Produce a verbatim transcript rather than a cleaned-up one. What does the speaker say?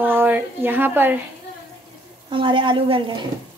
और यहाँ पर हमारे आलू गल रहे हैं।